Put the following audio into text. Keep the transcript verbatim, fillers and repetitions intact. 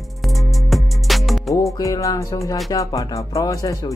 Oke, langsung saja pada proses.